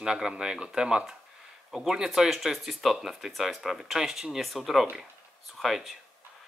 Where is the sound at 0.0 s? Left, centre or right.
Centre.